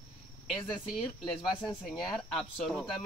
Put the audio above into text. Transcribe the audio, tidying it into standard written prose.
Es decir, les vas a enseñar absolutamente.